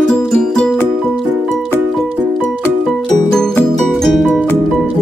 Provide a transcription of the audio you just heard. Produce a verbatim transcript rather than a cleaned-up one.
(no speech)